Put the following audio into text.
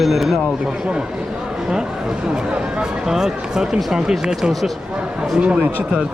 Meyvelerini aldık. Ha? Ha, tertemiz kanka, işte çalışır. Bunun da içi tertemiz.